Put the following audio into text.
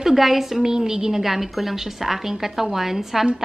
Ito guys, mainly ginagamit ko lang siya sa aking katawan. Sometimes,